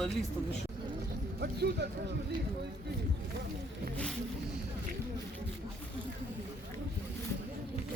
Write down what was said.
Отсюда.